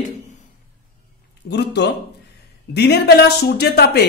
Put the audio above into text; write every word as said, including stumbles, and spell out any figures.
গুরুত্ব, দিনের বেলা সূর্যের তাপে।